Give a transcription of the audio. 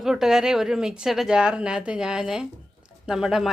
കൂട്ടുകാരെ, ഒരു മിക്സഡ് ജാറിനകത്ത് ഞാൻ നമ്മുടെ